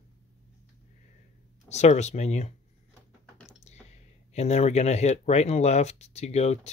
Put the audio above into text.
Service menu. And then we're going to hit right and left to go